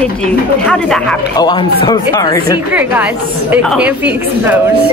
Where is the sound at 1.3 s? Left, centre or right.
Centre.